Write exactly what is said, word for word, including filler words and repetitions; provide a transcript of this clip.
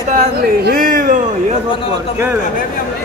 Está afligido. ¿Y eso por qué?